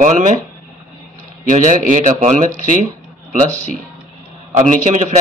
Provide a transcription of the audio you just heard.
Upon में ये हो जाएगा 8 अपॉन में 3 प्लस सी। अब नीचे में जो।